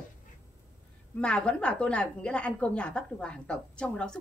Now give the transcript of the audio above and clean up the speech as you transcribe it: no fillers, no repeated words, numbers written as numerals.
Mà vẫn bảo tôi là nghĩa là ăn cơm nhà vắt được vào hàng tổng, trong đó.